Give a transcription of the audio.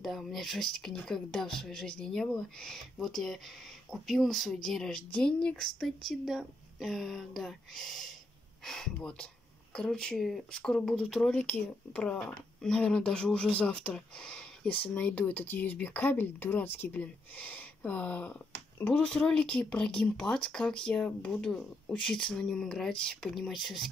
Да, у меня джойстика никогда в своей жизни не было. Вот я купил на свой день рождения, кстати, да. Да. Вот. Короче, скоро будут ролики про... Наверное, даже уже завтра. Если найду этот USB кабель, дурацкий, блин. Будут ролики про геймпад, как я буду учиться на нем играть, поднимать свой.